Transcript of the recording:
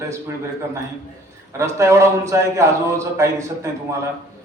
Speed breaker नाही. रस्ता एवढा उंच आहे की आजूबाजूचं काही दिसत नाही तुम्हाला.